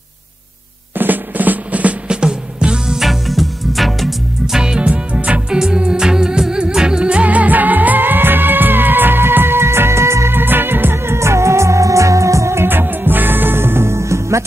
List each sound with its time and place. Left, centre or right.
0.9 s music: right; by 3.1 s centre
3.1 s music: centre
4.6 s music: centre; by 12.6 s right
12.6 s music: right